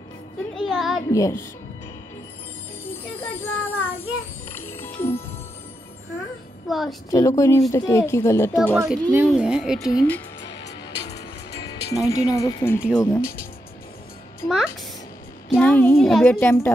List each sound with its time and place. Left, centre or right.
0.6 s a sound: centre
1.1 s speech: centre
2.8 s music: centre
6.7 s speech: centre
7.1 s speech: centre
8.5 s speech: centre
9.8 s speech: centre
10.5 s music: left
11.9 s speech: centre
14.4 s a child's voice: centre